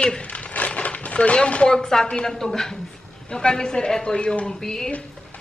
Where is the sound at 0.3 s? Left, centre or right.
Left.